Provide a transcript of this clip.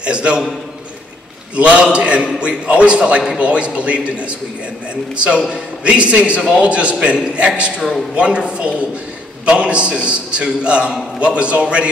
As though loved, and we always felt like people always believed in us. And so these things have all just been extra wonderful bonuses to what was already.